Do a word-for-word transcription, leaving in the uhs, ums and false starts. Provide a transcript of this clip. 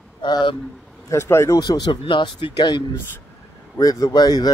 um, has played all sorts of nasty games with the way they